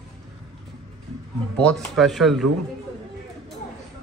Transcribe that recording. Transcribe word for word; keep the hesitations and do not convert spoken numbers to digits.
बहुत special room.